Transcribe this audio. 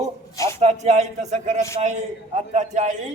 आत्ताची आई तसं करत नाही. आत्ताची आई.